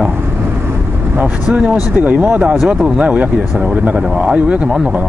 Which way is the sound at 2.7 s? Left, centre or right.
Centre.